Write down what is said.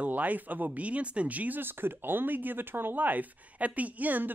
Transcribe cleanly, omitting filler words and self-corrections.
Life of obedience, then Jesus could only give eternal life at the end.